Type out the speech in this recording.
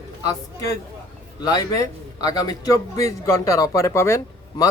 আজকে লাইভে আগামী 24 ঘন্টার অফারে পাবেন।